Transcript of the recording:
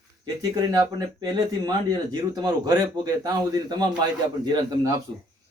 જેથી કરીને આપણને પહેલેથી માંડી અને જીરું તમારું ઘરે પૂગે ત્યાં સુધીની તમામ માહિતી આપણે જીરાને તમને આપશું.